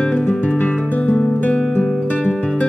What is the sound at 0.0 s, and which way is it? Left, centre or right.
Music, left.